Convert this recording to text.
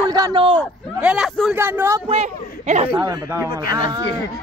Azul ganó. El azul ganó, pues. El azul. Empatado, empatado.